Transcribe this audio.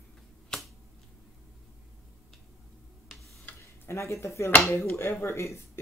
And I get the feeling that whoever is